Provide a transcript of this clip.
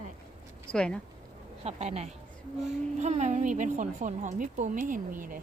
สวยเนาะ ขับไปไหน ทำไมมันมีเป็นขนๆของพี่ปูไม่เห็นมีเลย